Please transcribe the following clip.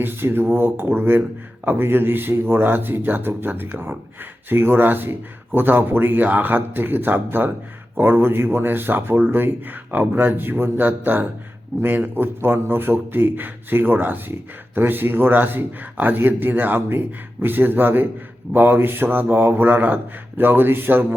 নিশ্চিত উপভোগ করবেন আপনি যদি সিংহ রাশি জাতক জাতিকা হন। সিংহ রাশি কোথাও পড়ে গিয়ে আঘাত থেকে সাবধান। কর্মজীবনের সাফল্যই আপনার জীবনযাত্রার মেন উৎপন্ন শক্তি সিংহ রাশি। তবে সিংহ রাশি আজকের দিনে আপনি বিশেষভাবে বাবা বিশ্বনাথ, বাবা ভোলানাথ, জগদীশ্বর।